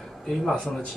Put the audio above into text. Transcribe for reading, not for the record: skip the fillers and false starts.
で今その地